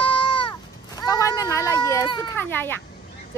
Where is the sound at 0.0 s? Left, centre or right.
Centre.